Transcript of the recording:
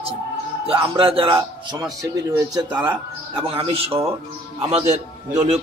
তো আমরা যারা সমাজসেবী রয়েছে তারা এবং আমি সহ আমাদের দলীয়।